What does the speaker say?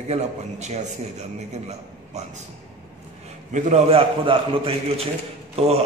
કેટલા? 85,000 ને કેટલા? 500. મિત્રો, હવે આખો દાખલો થઈ ગયો છે. તો.